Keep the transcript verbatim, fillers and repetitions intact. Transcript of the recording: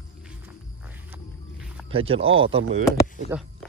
แพ้จะอ้อตอนมือไอ้จ้ะ